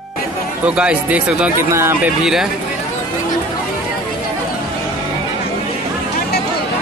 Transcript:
तो गाइस देख सकते हो कितना यहाँ पे भीड़ है।